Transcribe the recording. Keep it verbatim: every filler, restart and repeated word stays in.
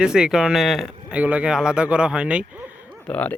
এই কারণে এগুলোকে আলাদা করা হয় নাই। তো আর।